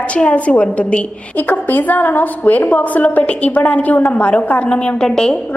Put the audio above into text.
చేయాల్సి ఉంటుంది. ఇక పిజ్జాలను స్క్వేర్ బాక్సులో పెట్టి ఇవ్వడానికి ఉన్న మరో కారణం ఏమిటంటే,